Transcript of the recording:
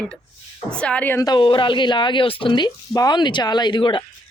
శారీ అంతా ఓవరాల్గా ఇలాగే వస్తుంది. బాగుంది చాలా ఇది కూడా.